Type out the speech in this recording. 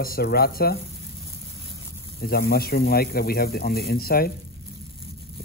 Serrata is that mushroom-like that we have on the inside.